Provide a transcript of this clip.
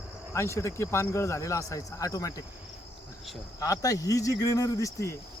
80% पानगळ झालेला असायचा ऑटोमॅटिक. आता ही जी ग्रीनरी दिसतीये.